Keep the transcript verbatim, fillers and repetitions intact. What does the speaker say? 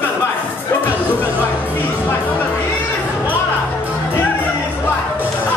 Vai, tocando, tocando, vai. Isso, vai, tocando. Isso, bora! Isso, vai.